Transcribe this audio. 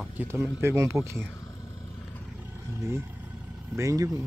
Aqui também pegou um pouquinho. Ali, bem